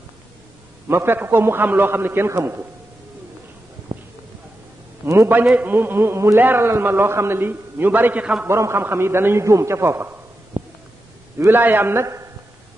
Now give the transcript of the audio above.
Ma fekk ko mu xam loo xam ne kenn xamu ko, mu bañ a mu leeralal ma loo xam ne li ñu bari ci xam boroom xam-xam yi danañu juum ca foofa. Wilaayam nag.